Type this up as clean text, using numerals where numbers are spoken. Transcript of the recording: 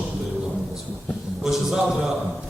Отже, завтра.